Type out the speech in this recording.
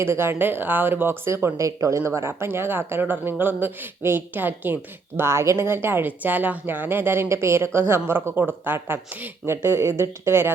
ചെയ്ത് കണ്ട് ആ ഒരു ബോക്സിൽ കൊണ്ടുപോയിട്ടോളി എന്ന് പറഞ്ഞു. അപ്പം ഞാൻ കാക്കാനോട് പറഞ്ഞു, നിങ്ങളൊന്ന് വെയിറ്റ് ആക്കി, ഭാഗ്യമുണ്ടെങ്കിൽ അഴിച്ചാലോ, ഞാൻ ഏതായാലും എന്റെ പേരൊക്കെ നമ്പറൊക്കെ കൊടുത്താട്ടെ, ഇങ്ങോട്ട് ഇതിട്ടിട്ട് വരാം.